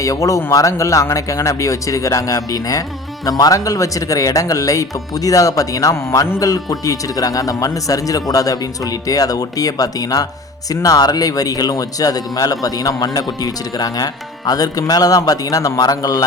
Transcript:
எவ்வளவு மரங்கள் அங்கனக்கங்கன அப்படியே வச்சிருக்கிறாங்க அப்படின்னு. இந்த மரங்கள் வச்சிருக்கிற இடங்கள்ல இப்போ புதிதாக பார்த்தீங்கன்னா மண்கள் கொட்டி வச்சிருக்கிறாங்க. அந்த மண் சரிஞ்சிடக்கூடாது அப்படின்னு சொல்லிட்டு அதை ஒட்டியே பார்த்தீங்கன்னா சின்ன அரளை வரிகளும் வச்சு அதுக்கு மேலே பார்த்தீங்கன்னா மண்ணை கொட்டி வச்சிருக்கிறாங்க. அதற்கு மேலே தான் பார்த்தீங்கன்னா அந்த மரங்கள்லாம்.